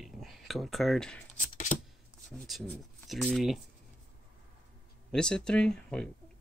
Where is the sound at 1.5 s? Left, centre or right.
Left.